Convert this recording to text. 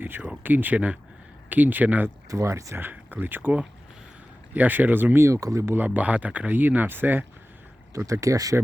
Нічого. Кінчена, кінчена тварь ця Кличко. Я ще розумію, коли була багата країна, все, то таке ще.